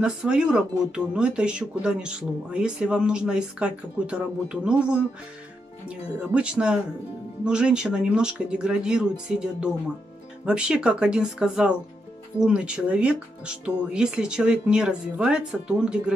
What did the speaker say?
На свою работу, но это еще куда ни шло. А если вам нужно искать какую-то работу новую, обычно, ну, женщина немножко деградирует, сидя дома. Вообще, как один сказал умный человек, что если человек не развивается, то он